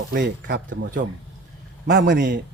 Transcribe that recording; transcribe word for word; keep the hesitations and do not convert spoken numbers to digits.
เลขครับท่านผู้ชม มาเมื่อนี้